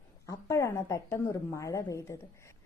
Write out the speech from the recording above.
അപ്പോഴാണ് പെട്ടെന്നൊരു മഴ പെയ്തത്.